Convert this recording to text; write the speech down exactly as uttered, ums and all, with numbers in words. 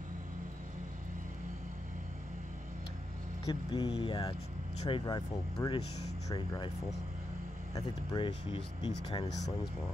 Could be uh, trade rifle, British trade rifle. I think the British used these kind of slings more.